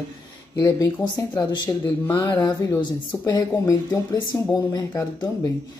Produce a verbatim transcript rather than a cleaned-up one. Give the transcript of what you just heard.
Ele é bem concentrado, o cheiro dele maravilhoso, gente. Super recomendo, tem um precinho bom no mercado também.